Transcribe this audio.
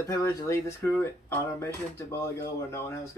The privilege to lead this crew on our mission to boldly go where no one has gone.